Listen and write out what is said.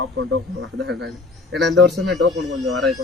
பார்ப்போம் டோக்கன் வருதா என்னன்னு. ஏன்னா இந்த வருஷமே டோக்கன் கொஞ்சம் வர.